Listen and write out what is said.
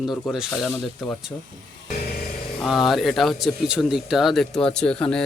সুন্দর করে সাজানো দেখতে পাচ্ছ। আর এটা হচ্ছে পিছন দিকটা দেখতে পাচ্ছ, এখানে।